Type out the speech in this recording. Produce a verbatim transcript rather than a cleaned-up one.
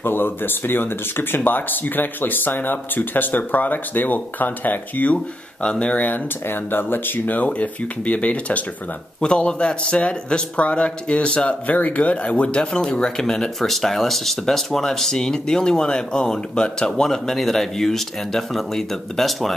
Below this video in the description box, you can actually sign up to test their products. They will contact you on their end and uh, let you know if you can be a beta tester for them. With all of that said, this product is uh, very good. I would definitely recommend it for a stylus. It's the best one I've seen, the only one I've owned, but uh, one of many that I've used, and definitely the, the best one.